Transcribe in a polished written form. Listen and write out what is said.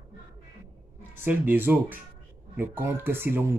Celle des autres ne compte que si l'on